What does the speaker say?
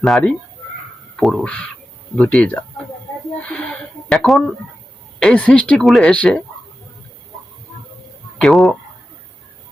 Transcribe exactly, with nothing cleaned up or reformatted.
নারী পুরুষ দুটি জাত। এখন এই সৃষ্টিকুলে এসে কেউ।